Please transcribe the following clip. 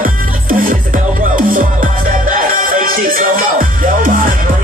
It's a GoPro, so I can watch that back. HD slow mo. Your body.